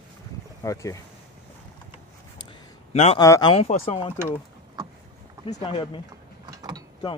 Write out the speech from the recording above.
Okay. Now I want for someone to, please can help me.